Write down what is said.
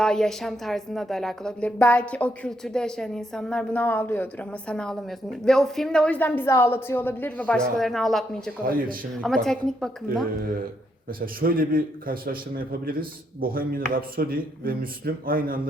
Yaşam tarzında da alakalı olabilir. Belki o kültürde yaşayan insanlar buna ağlıyordur ama sen ağlamıyorsun. Ve o film de o yüzden bizi ağlatıyor olabilir ve başkalarını ağlatmayacak olabilir. Hayır, şimdi bak, Ama teknik bakımdan. Mesela şöyle bir karşılaştırma yapabiliriz. Bohemian Rhapsody ve Müslüm aynı anda.